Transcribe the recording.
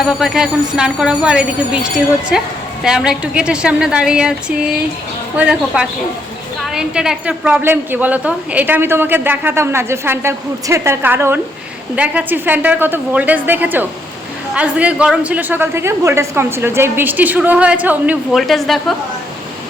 বাবাকে এখন স্নান করাবো, আর এদিকে বৃষ্টি হচ্ছে, তাই আমরা একটু গেটের সামনে দাঁড়িয়ে আছি। ওই দেখো পাখি। কারেন্টের একটা প্রবলেম কি বলো তো, এটা আমি তোমাকে দেখাতাম না যে ফ্যানটা ঘুরছে, তার কারণ দেখাচ্ছি ফ্যানটার কত ভোল্টেজ দেখেছো? আজকে গরম ছিল সকাল থেকে, ভোল্টেজ কম ছিল, যেই বৃষ্টি শুরু হয়েছে অমনি ভোল্টেজ দেখো।